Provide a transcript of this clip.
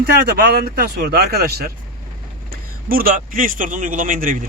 İnternete bağlandıktan sonra da arkadaşlar, burada Play Store'dan uygulama indirebiliriz.